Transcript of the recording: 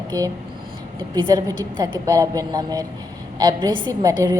থাকে, প্রিজারভেটিভ থাকে প্যারাবেন নামের, অ্যাব্রেসিভ ম্যাটেরিয়াল।